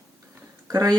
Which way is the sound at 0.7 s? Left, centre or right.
Right.